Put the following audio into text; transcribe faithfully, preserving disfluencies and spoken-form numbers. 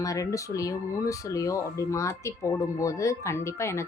ரெண்டு சுழியோ மூணு சுழியோ அப்படி மாற்றி போடும்போது கண்டிப்பாக எனக்கு.